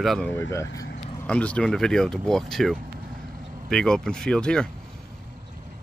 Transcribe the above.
Out on the way back. I'm just doing the video of the walk too. Big open field here.